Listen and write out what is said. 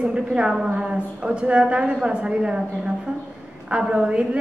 Siempre esperábamos a las 8 de la tarde para salir a la terraza a aplaudirle.